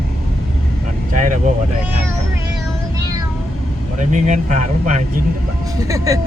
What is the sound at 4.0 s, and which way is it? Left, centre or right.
Speech, right.